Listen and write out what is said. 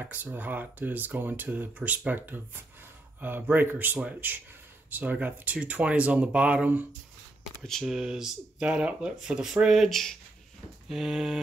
Or the hot is going to the Perspective breaker switch. So I got the 220s on the bottom, which is that outlet for the fridge, and